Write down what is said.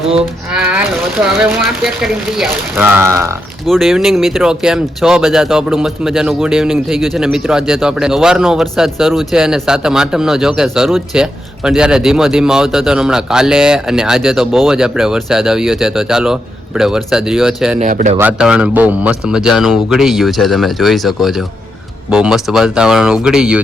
હા, હાલો, તો હવે હું આ પેક કરીને દઈ આવું. હા, ગુડ ઇવનિંગ મિત્રો, કેમ છો બધા? તો આપણું મસ્ત મજાનું ગુડ ઇવનિંગ થઈ ગયું છે ને મિત્રો, આજે તો આપણે સવારનો વરસાદ શરૂ છે અને સાતમ આઠમનો જો કે શરૂ જ છે, પણ ત્યારે ધીમો ધીમો આવતો હતો ને હમણાં કાલે અને આજે તો બહુ જ આપણે વરસાદ આવ્યો છે. તો ચાલો, આપણે વરસાદ રહ્યો છે અને આપણે વાતાવરણ બહુ મસ્ત મજાનું ઉઘડી ગયું છે. તમે જોઈ શકો છો, બહુ મસ્ત વાતાવરણ ઉઘડી ગયું.